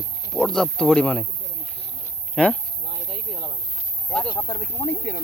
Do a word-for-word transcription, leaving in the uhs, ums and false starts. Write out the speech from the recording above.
পর্যাপ্ত পরিমাণে। হ্যাঁ। এক সপ্তাহের ভিতরে অনেক।